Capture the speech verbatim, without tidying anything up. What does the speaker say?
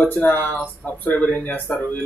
వచ్చిన సబ్స్క్రైబర్ ఏం చేస్తారు?